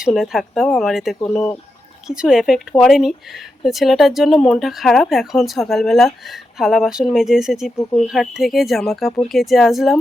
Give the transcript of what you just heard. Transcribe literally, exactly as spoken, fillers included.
শুনে থাকতাম, আমার এতে কোনো কিছু এফেক্ট পড়েনি। তো ছেলেটার জন্য মনটা খারাপ। এখন সকালবেলা থালা বাসন মেজে এসেছি পুকুর ঘাট থেকে, জামা কাপড় কেচে আসলাম।